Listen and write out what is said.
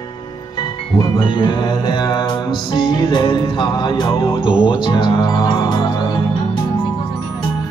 问问月亮，思念它有多长？